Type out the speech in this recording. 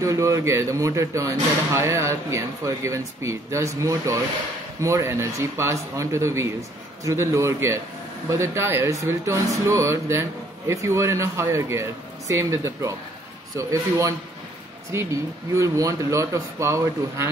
A lower gear, the motor turns at a higher RPM for a given speed, thus more torque, more energy passed onto the wheels through the lower gear. But the tires will turn slower than if you were in a higher gear. Same with the prop. So if you want 3D, you will want a lot of power to hang.